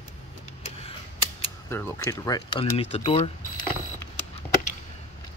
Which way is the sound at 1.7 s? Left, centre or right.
Centre.